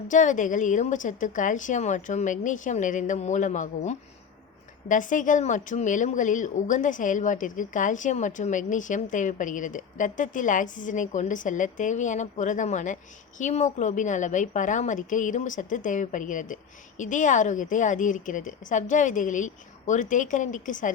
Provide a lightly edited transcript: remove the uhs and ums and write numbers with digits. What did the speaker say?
சப்ஜா விதைகள் இரும்புச்சத்து, கால்சியம் மற்றும் மெக்னீசியம் நிறைந்த மூலமாகவும், தசைகள் மற்றும் எலும்புகளில் உகந்த செயல்பாட்டிற்கு கால்சியம் மற்றும் மெக்னீசியம் தேவைப்படுகிறது. இரத்தத்தில் ஆக்சிஜனை கொண்டு செல்ல தேவையான புரதமான ஹீமோகுளோபின் அளவை பராமரிக்க இரும்பு சத்து தேவைப்படுகிறது. இதய ஆரோக்கியத்தை அதிகரிக்கிறது. சப்ஜா விதைகளில் ஒரு தேக்கரண்டிக்கு.